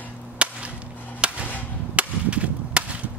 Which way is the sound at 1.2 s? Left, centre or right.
Right.